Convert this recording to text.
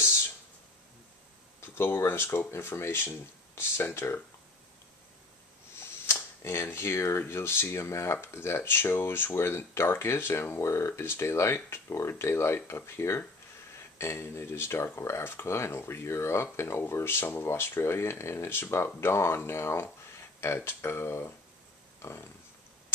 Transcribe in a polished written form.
The Global Retinoscope Information Center. And here you'll see a map that shows where the dark is and where is daylight, or daylight up here. And it is dark over Africa and over Europe and over some of Australia, and it's about dawn now at